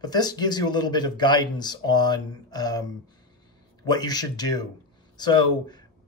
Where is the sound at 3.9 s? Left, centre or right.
Centre.